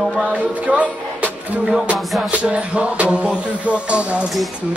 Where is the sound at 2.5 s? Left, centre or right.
Right.